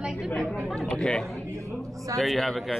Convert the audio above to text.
Okay, there you have it, guys.